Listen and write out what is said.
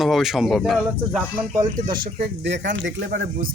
কোনোভাবে সম্ভব না। এটা হচ্ছে জাতমান কোয়ালিটি, দর্শককে দেখান, দেখলে পারে বুঝতে।